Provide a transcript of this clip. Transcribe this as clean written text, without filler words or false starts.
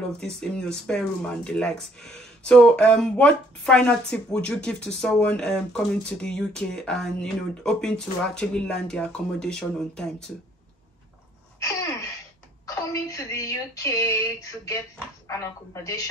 Of this, spare room and the likes. So what final tip would you give to someone coming to the UK and hoping to actually land their accommodation on time too? Coming to the UK to get an accommodation.